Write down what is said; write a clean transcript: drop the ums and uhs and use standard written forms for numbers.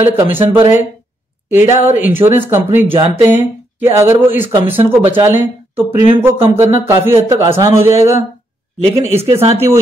वाले कमीशन पर है। एडा और इंश्योरेंस कंपनी जानते हैं कि अगर वो इस कमीशन को बचा लें तो प्रीमियम को कम करना काफी हद तक आसान हो जाएगा, लेकिन इसके साथ ही वो।